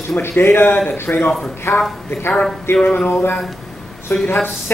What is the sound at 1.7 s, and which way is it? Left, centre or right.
Speech, left.